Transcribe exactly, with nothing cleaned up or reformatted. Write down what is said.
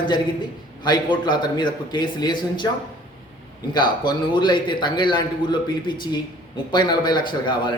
జరిగింది. హైకోర్టులో అతని మీద కేసులు వేసి ఉంచాం. ఇంకా కొన్ని ఊర్లో అయితే తంగడి లాంటి ఊర్లో పిలిపించి ముప్పై నలభై లక్షలు కావాలి.